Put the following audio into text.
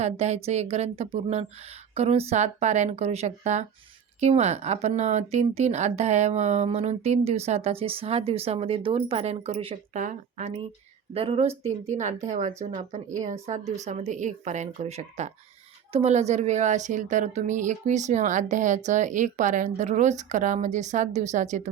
अध्यायाचं एक ग्रंथ पूर्ण करून 7 पारायण करू शकता किंवा आपण 3-3 अध्याय म्हणून 3 दिवसात असे 6 दिवसामध्ये 2 पारायण करू शकता आणि दररोज 3-3 अध्याय वाचून आपण 7 दिवसामध्ये एक पारायण करू शकता. तुम्हाला जर वेळ असेल तर तुम्ही 21 अध्यायाचं एक पारायण दररोज करा, म्हणजे 7 दिवसाचे.